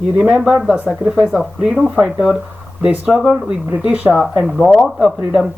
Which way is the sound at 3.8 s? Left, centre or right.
Right.